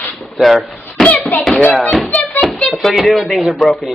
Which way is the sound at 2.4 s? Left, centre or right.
Centre.